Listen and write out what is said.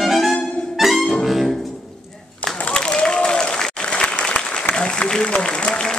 Merci vielmals.